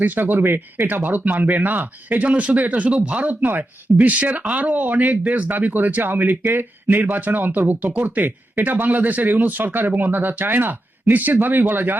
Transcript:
প্রতিষ্ঠা করবে, এটা ভারত মানবে না। এই জন্য এটা শুধু ভারত নয়, বিশ্বের আরো অনেক দেশ দাবি করেছে আওয়ামী লীগকে নির্বাচনে অন্তর্ভুক্ত করতে। এটা বাংলাদেশের ইউনূস সরকার এবং অন্যরা চায় না। নিশ্চিতভাবেই বলা যায়।